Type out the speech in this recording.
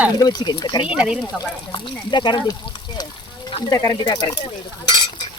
இதை வச்சுக்க, இந்த கரண்டி, இந்த கரண்டி, இந்த கரண்டி தான் கரெக்ட்.